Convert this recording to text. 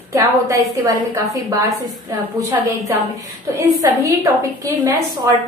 क्या होता है, इसके बारे में काफी बार से पूछा गया एग्जाम में। तो इन सभी टॉपिक के मैं शॉर्ट